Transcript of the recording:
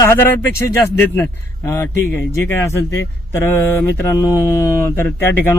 हजारापेक्षा जास्त देत नाहीत. ठीक आहे, जे काय असेल ते. तर मित्रांनो, तर त्या ठिकाणी.